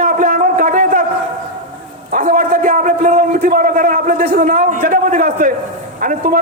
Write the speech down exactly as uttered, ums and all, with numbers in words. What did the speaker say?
आपल्या अंगावर काटे येतात. असं वाटतं की आपल्या प्लेअरला मिठी मारा, कारण आपल्या देशाचं नाव जगामध्ये गाजतंय आणि तुम्हाला.